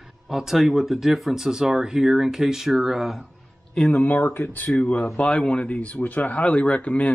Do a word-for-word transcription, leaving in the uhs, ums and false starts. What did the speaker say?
I'll tell you what the differences are here in case you're uh, in the market to uh, buy one of these, which I highly recommend.